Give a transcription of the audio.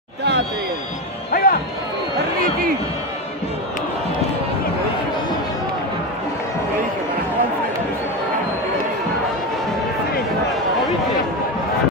Ahí va, Arditi. Te dije para Juanfe. Sí, ¿lo viste?